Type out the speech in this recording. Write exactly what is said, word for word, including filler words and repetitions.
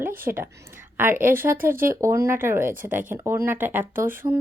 সেটা। আর এর সাথে যে ওড়নাটা রয়েছে দেখেন, ওড়নাটা এত সুন্দর।